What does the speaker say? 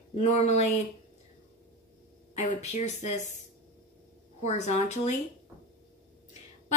Normally, I would pierce this horizontally, but